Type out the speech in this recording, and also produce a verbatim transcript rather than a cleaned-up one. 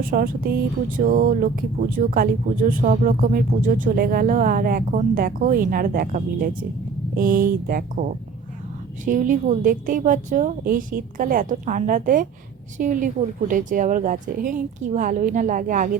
সরস্বতী পুজো, লক্ষ্মী পুজো, কালী পুজো, সব রকমের পুজো চলে গেল। আর এখন দেখো এনার দেখা মিলেছে। এই দেখো শিউলি ফুল, দেখতেই পাচ্ছ এই শীতকালে এত ঠান্ডাতে শিউলি ফুল ফুটেছে আবার গাছে। হ্যাঁ, কি ভালোই না লাগে। আগে।